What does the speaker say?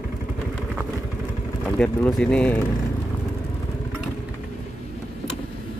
Mampir dulu sini.